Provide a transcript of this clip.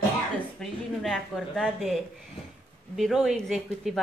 Sprijinului acordat de Birou Executiv.